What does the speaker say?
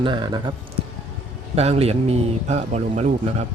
หน้านะครับ กลางเหรียญมีพระบรมรูปนะครับ